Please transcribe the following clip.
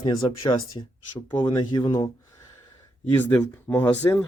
Запчасті, що повне гівно. Їздив в магазин.